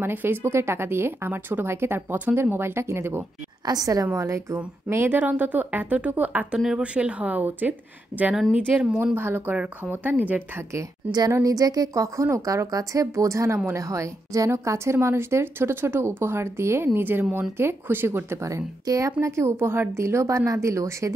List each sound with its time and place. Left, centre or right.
0.0 s a woman's voice: right
3.6 s a woman's voice: right
4.1 s a woman's voice: right
4.8 s speech: right
5.2 s speech: right
9.0 s speech: right
9.6 s speech: right
10.7 s speech: right
14.5 s a woman's voice: right
18.4 s speech: right
19.2 s a woman's voice: right